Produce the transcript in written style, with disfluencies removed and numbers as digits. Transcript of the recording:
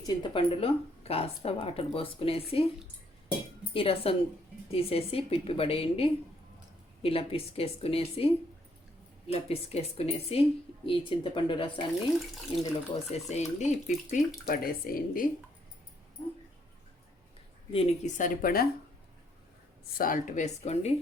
చింతపండులో కాస్త వాటర్ పోసుకునేసి ఈ రసం తీసేసి పిప్పి పడేయండి. ఇలా పిసికేసుకునేసి ఈ చింతపండు రసాన్ని ఇందులో పోసేసేయండి. పిప్పి పడేసేయండి. దీనికి సరిపడా సాల్ట్ వేసుకోండి.